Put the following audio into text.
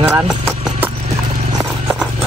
Ngaran.